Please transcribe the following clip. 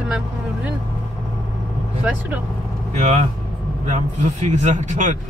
In meinem Problem hin. Das weißt du doch. Ja, wir haben so viel gesagt heute.